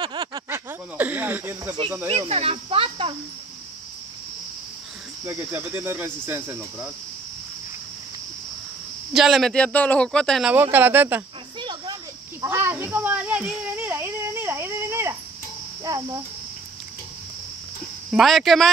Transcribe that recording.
Con los pies aquí se pasando ahí, Chiquita las patas. De que Chepe tiene resistencia en los brazos. Ya le metía todos los jocotes en la boca a la teta. Así lo grande. Ajá, así como Daniel, ida y venida, ida y venida, ida y venida. Ya no. Vaya que más.